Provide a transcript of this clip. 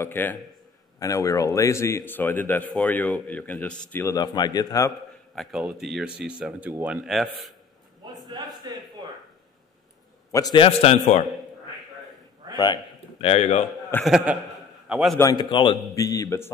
Okay? I know we're all lazy, so I did that for you. You can just steal it off my GitHub. I call it the ERC721F. What's the F stand for? What's the F stand for? Frank. There you go. I was going to call it B, but